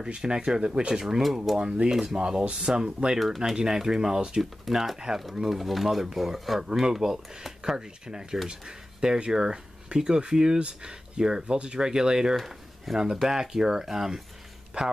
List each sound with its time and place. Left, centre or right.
0.1 s speech: right
1.3 s speech: centre
1.6 s speech: centre
4.4 s speech: centre
4.9 s speech: centre
12.4 s speech: centre
13.2 s speech: centre
14.8 s speech: right